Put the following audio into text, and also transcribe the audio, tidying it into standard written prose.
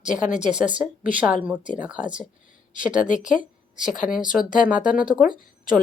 যেখানে জেসাসের বিশাল মূর্তি রাখা আছে। সেটা দেখে সেখানে শ্রদ্ধায় মাথা নত করে চলে।